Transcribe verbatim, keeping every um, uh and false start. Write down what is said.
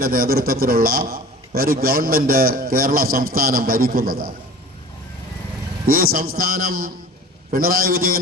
നേതൃത്വത്തിലുള്ള ഒരു ഗവൺമെന്റ് കേരള സംസ്ഥാനം ഭരിക്കുന്നത്. ഈ സംസ്ഥാനം പിണറായി വിജയൻ.